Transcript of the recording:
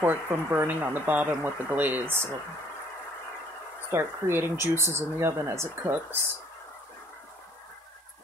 Pork from burning on the bottom with the glaze. It'll start creating juices in the oven as it cooks.